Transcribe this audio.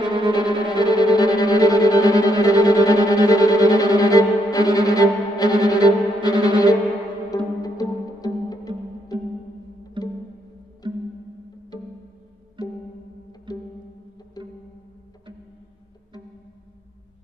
(no speech)